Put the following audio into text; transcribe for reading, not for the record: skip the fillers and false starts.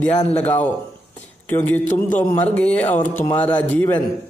ध्यान लगाओ, क्योंकि तुम तो मर गए और तुम्हारा जीवन।